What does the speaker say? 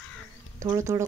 थोड़ो थोड़ो।